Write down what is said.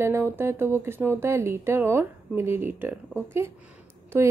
लेना होता है तो वो किसमें होता है, लीटर और मिलीलीटर। ओके, तो।